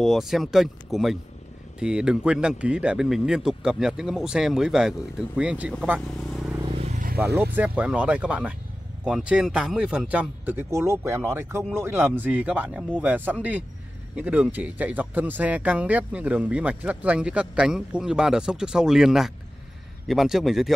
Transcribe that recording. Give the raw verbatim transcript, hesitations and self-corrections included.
Xem kênh của mình thì đừng quên đăng ký để bên mình liên tục cập nhật những cái mẫu xe mới về gửi tới quý anh chị và các bạn. Và lốp dép của em nó đây các bạn này, còn trên tám mươi phần trăm từ cái cua lốp của em nó đây, không lỗi lầm gì các bạn nhé, mua về sẵn đi. Những cái đường chỉ chạy dọc thân xe căng đét, những cái đường bí mạch rắc ranh với các cánh cũng như ba đợt sốc trước sau liền lạc. Như ban trước mình giới thiệu.